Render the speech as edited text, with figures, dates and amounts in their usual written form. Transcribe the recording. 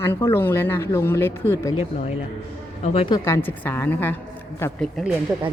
อันก็ลงแล้วนะ ลงเมล็ดพืชไปเรียบร้อยแล้ว เอาไว้เพื่อการศึกษานะคะสำหรับเด็กนักเรียนเพื่อการ